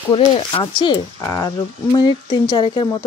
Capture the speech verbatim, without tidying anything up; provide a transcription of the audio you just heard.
করে আঁচে আর মিনিট তিন চারেকের মতো।